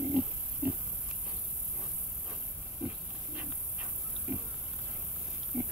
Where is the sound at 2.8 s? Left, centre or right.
Right.